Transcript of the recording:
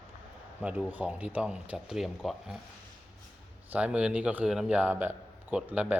มาดูของที่ต้องจัดเตรียมก่อนฮะ ซ้ายมือนี้ก็คือน้ำยาแบบกดและแบบ